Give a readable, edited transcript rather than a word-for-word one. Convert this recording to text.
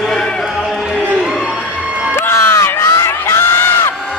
Come on, Marshall!